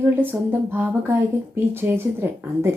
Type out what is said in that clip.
സ്വന്തം ഭാവഗായകൻ പി. ജയചന്ദ്രൻ അന്തരിച്ചു.